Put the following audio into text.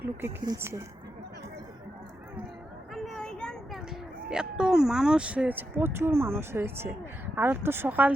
লোকে কিনছে। এত মানুষ হয়েছে, প্রচুর মানুষ হয়েছে। আর তো সকাল।